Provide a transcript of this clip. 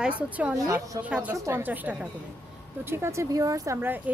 Price হচ্ছে only 750 টাকা করে। তো ঠিক আছে ভিউয়ার্স, আমরা।